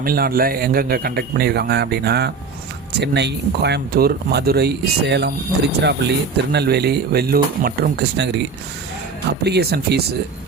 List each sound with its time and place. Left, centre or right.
0.0 s speech: right